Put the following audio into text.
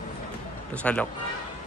তো চাই লওক।